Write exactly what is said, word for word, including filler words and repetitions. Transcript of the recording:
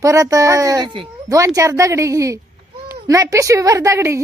परत अं, दोन चार दगडी घे, नाही पिशवीभर दगडी घे.